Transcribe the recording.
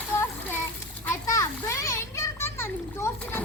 ತೋರಿಸ್ದೆ ಆಯ್ತಾ? ಬೆಳೆ ಹೆಂಗಿರುತ್ತೆ ನಾನು ನಿಮ್ಗೆ ತೋರಿಸ್ತೀನಿ.